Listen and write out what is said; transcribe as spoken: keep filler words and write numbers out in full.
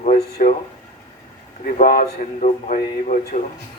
ভস্য কৃপা সিন্ধুভ্য এব চ।